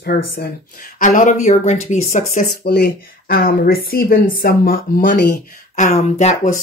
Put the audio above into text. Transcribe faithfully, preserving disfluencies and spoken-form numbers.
Person. A lot of you are going to be successfully um, receiving some money um, that was.